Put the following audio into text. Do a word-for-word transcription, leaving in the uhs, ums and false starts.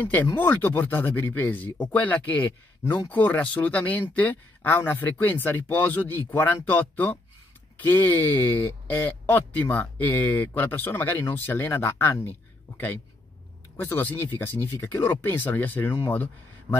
È molto portata per i pesi, o quella che non corre assolutamente ha una frequenza a riposo di quarantotto che è ottima e quella persona magari non si allena da anni, ok? Questo cosa significa? Significa che loro pensano di essere in un modo, ma